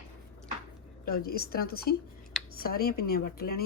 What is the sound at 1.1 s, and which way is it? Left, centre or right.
Speech, left.